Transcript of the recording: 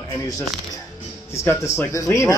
And he's got this like cleaner.